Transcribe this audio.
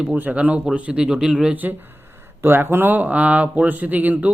সেখানেও পরিস্থিতি জটিল রয়েছে। তো এখনও পরিস্থিতি কিন্তু।